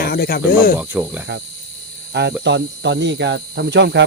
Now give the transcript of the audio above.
เอาเด้อครับ เพิ่นมาบอกโชคแล้ว ครับ ตอนนี้ก็ท่านผู้ชมครับ